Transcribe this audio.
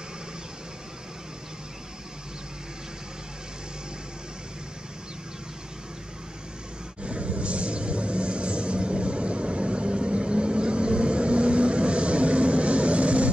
(no speech)